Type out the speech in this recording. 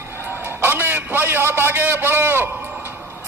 अमित भाई, आप आगे बढ़ो।